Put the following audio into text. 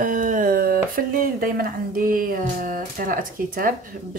في الليل دائما عندي قراءة كتاب.